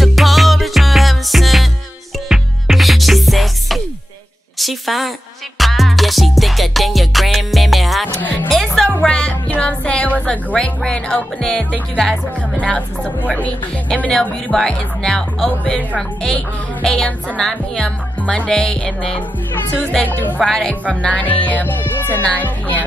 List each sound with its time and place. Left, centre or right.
0.0 s music: centre
4.6 s a sound: centre
5.6 s music: centre; by 10.2 s left
10.3 s speech: left
14.1 s speech: centre
18.2 s music: left
18.5 s speech: centre
20.0 s speech: left
20.3 s speech: centre
20.8 s speech: left